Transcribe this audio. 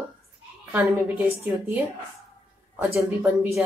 खाने में भी टेस्टी होती है और जल्दी बन भी जाती है।